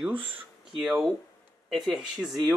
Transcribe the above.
Que é o FRX.